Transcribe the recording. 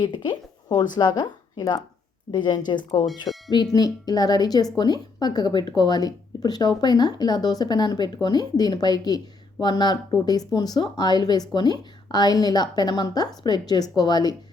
వీటికి హోల్స్ లాగా ఇలా డిజైన్ చేసుకోవచ్చు. వీటిని ఇలా రెడీ చేసుకొని పక్కకు పెట్టుకోవాలి. ఇప్పుడు స్టవ్ పైన ఇలా దోశ పెనాన్ని పెట్టుకొని దీనిపైకి 1 or 2 tea spoons oil వేసుకొని ఆయిల్ని ఇలా పెనమంతా స్ప్రెడ్ చేసుకోవాలి.